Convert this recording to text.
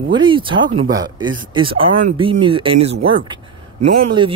What are you talking about? It's R&B music and it's work. Normally, if